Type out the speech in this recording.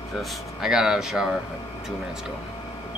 I got out of the shower like 2 minutes ago.